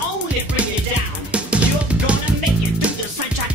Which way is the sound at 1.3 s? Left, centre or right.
Right.